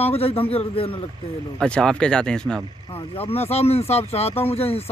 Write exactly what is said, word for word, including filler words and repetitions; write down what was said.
को जब धमकी देने लगते हैं ये लोग। अच्छा, आप क्या चाहते हैं इसमें अब? हाँ जी, अब मैं साहब इंसाफ चाहता हूँ, मुझे इंसाफ।